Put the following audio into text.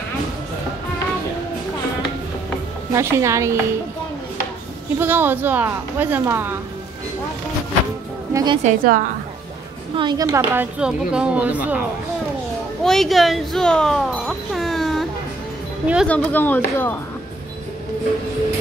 你要去哪里？你不跟我坐，为什么？你要跟谁坐啊？哦，你跟爸爸坐，不跟我坐。我一个人坐。嗯，你为什么不跟我坐？